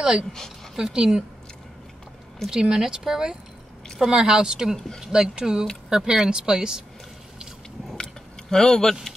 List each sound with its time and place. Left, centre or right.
0.7 s speech: centre
2.5 s speech: centre
4.7 s speech: centre
5.0 s speech: centre
8.0 s a sound: centre